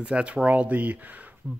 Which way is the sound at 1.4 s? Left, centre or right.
Centre.